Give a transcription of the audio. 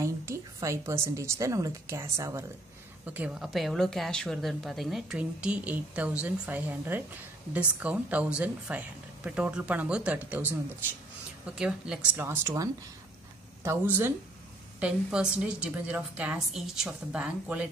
95% தான் நம்மளுக்கு கேஷாக வருது. ஓகேவா? அப்போ எவ்வளோ கேஷ் வருதுன்னு பார்த்தீங்கன்னா 28,500, discount 1500. இப்போ டோட்டல் பண்ணும்போது 30,000 வந்துருச்சு. ஓகேவா? Next last one, 1000 10% debenture of cash each of the bank.